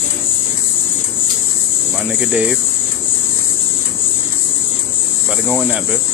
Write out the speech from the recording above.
My nigga Dave. About to go in that bitch.